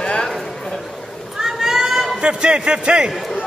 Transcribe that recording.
15, 15.